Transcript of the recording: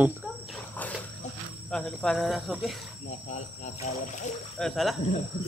Ah, nagpara na okay. Nasala pa. Eh, salah.